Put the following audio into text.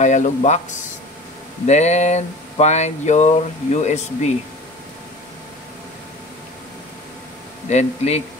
Dialog box. Then find your USB. Then click.